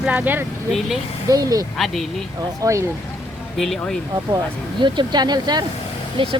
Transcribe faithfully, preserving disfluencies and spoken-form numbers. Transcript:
Vlogger. Daily? Daily. Ah, daily. O, oil. Daily oil. Opo. YouTube channel, sir. Please.